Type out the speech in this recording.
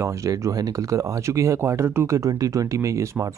Launch date जो है निकल कर आ चुकी है। Quarter 2 के 2020 में ये स्मार्टफोन।